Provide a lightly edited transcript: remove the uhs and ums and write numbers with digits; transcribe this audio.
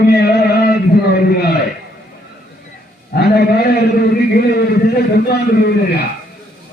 அந்த காலை எடுப்பதற்கு கீழே ஒரு சேர்ந்த கொண்டாண்டு வீரர்கள்.